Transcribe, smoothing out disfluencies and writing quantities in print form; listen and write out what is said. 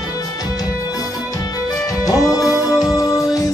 Hoy.